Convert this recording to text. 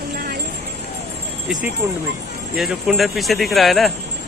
इसी कुंड में, ये जो कुंड है पीछे दिख रहा है ना,